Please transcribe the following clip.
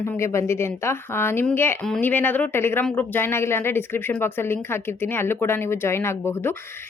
ನಮಗೆ ಬಂದಿದೆ ಅಂತ. ನಿಮಗೆ ನೀವೇನಾದರೂ Telegram group join ಆಗಿಲ್ಲ ಅಂದರೆ ಡಿಸ್ಕ್ರಿಪ್ಷನ್ ಬಾಕ್ಸಲ್ಲಿ ಲಿಂಕ್ ಹಾಕಿರ್ತೀನಿ, ಅಲ್ಲೂ ಕೂಡ ನೀವು ಜಾಯ್ನ್ ಆಗಬಹುದು.